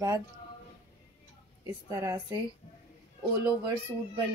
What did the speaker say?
बाद इस तरह से all over suit बन।